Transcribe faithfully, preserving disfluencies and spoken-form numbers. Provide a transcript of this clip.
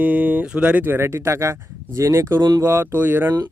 सुधारित व्हेरायटी टाका, जेणेकरून बा तो एरंड.